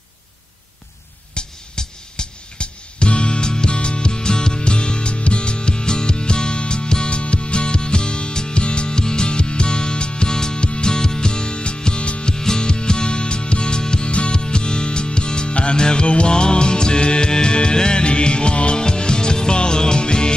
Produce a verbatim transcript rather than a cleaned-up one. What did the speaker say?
I never wanted anyone to follow me.